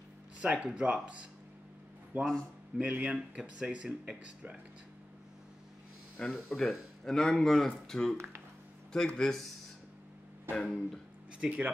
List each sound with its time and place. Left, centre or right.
0.4 s speech: right
2.1 s speech: right
6.3 s speech: centre
10.5 s speech: centre
11.3 s speech: centre